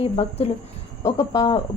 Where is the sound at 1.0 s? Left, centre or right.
Centre.